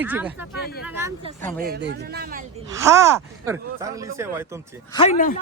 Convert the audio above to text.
द्यायची का? थांबा, एक द्यायची. हा. चांगली सेवा आहे तुमची. हाय ना.